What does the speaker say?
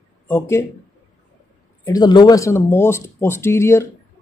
Okay, it is the lowest and the most posterior.